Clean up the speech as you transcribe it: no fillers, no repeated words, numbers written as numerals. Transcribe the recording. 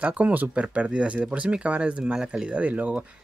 Está como súper perdida. Así de por sí mi cámara es de mala calidad y luego.